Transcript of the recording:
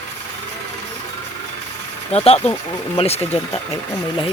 Tata, umalis ka dyan, ta. Kay oh, may lahi.